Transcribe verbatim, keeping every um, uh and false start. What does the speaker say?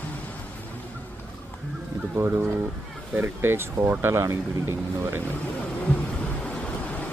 ഇതിപ്പോൾ ഒരു ഹെറിറ്റേജ് ഹോട്ടലാണ് ഈ ബിൽഡിംഗ് എന്ന് പറയുന്നത്.